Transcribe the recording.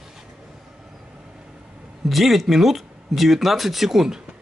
9 минут 19 секунд.